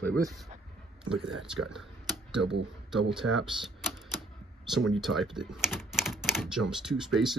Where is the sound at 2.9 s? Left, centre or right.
Centre.